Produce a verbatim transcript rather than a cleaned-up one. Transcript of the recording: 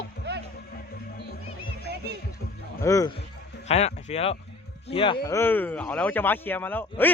เออใครน่ะไอ้เฟียแล้วเคลียร์เออเอาแล้วจะมาเคลียร์มาแล้วเฮ้ย